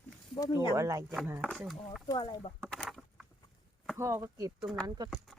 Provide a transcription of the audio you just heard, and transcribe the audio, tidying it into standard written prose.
บ่มีหยัง ตัวอะไรจะมาส้ม อ๋อ ตัวอะไรบอก พ่อก็เก็บตรงนั้นก็